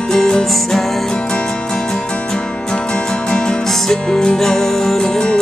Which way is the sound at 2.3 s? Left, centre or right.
Centre.